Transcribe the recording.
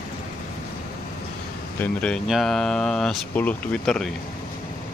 Genrenya 10 Twitter ya.